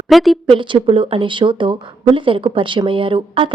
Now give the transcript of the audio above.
ప్రదీప్ పెళ్లి చూపులు అనే షోతో బుల్లితెరకు పరిచయమయ్యారు. ఆ